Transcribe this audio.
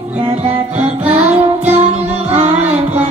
Da da da da da.